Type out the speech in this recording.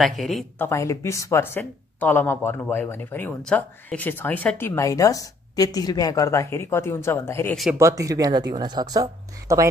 गर्दाखेरि तपाईले 20% तलमा भर्नुभयो भने पनि हुन्छ। 166 माइनस 33 रुपियाँ गर्दाखेरि कति हुन्छ भन्दाखेरि 132 रुपियाँ जति हुन सक्छ। तपाईले।